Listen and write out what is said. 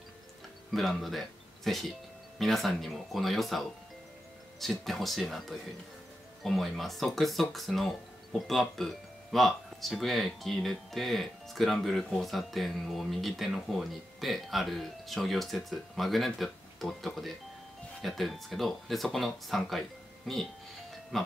ブランドで、ぜひ皆さんにもこの良さを知ってほしいなというふうに思います。ソックスソックスのポップアップは渋谷駅入れてスクランブル交差点を右手の方に行ってある商業施設マグネットってとこでやってるんですけど、でそこの3階に、